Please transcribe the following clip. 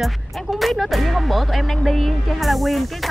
Em cũng biết nữa, tự nhiên hôm bữa tụi em đang đi chơi Halloween cái.